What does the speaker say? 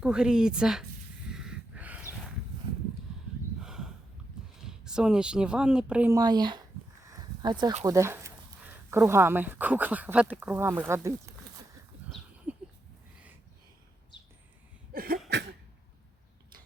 Гріється. Сонячні ванни приймає. А це ходить кругами. Кукла хватить кругами ходить.